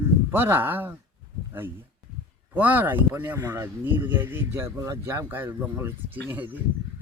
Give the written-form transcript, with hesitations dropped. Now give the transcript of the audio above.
పోరా అయ్యా పోరా, ఈ పని ఏమన్నా నీళ్ళు గేది, జామకాయలు దొంగలు వచ్చి తినేది.